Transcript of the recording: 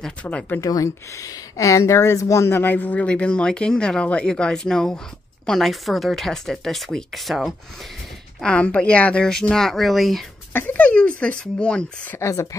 That's what I've been doing. And there is one that I've really been liking that I'll let you guys know when I further test it this week. So, but yeah, there's not really, I think I used this once as a